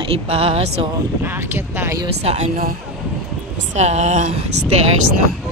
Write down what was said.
Iba, so aakyat tayo sa ano, sa stairs, no.